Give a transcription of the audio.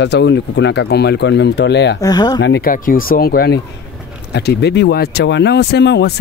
Sasa huyu ni kuna kakoma alikuwa nimemtolea na nikaa kiusongo, yani ati baby wacha wanaosema.